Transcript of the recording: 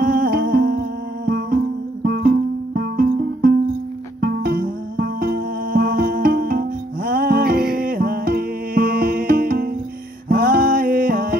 Ae, ae, ae, ae.